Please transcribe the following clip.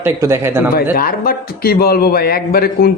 একটু দেখাই দেন আমাদের। ধারবাট কি বলবো ভাই, একবারে কোন।